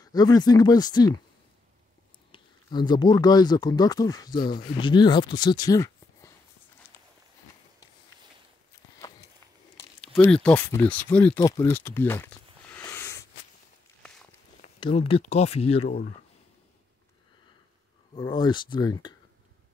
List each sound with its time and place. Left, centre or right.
0.0 s speech: centre
2.3 s speech: centre
9.8 s speech: centre
11.3 s a sound: centre
14.6 s speech: left
18.1 s speech: centre